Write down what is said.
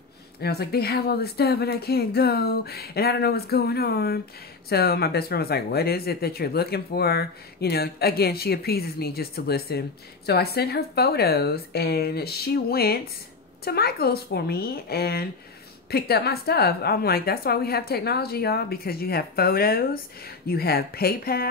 And I was like, they have all this stuff and I can't go and I don't know what's going on. So my best friend was like, what is it that you're looking for? You know, again, she appeases me just to listen. So I sent her photos and she went to Michael's for me and picked up my stuff. I'm like, that's why we have technology, y'all, because you have photos, you have PayPal.